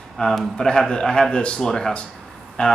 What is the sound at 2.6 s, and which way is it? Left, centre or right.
Speech, left.